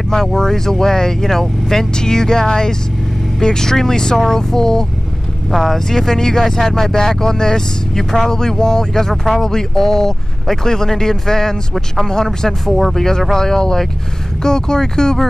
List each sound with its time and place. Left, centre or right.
0.1 s speech: centre
5.5 s speech: centre
9.1 s speech: centre
9.4 s speech: centre
12.7 s speech: centre
13.4 s speech: centre